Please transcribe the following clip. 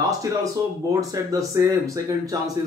Last year also board said the same, second chance is.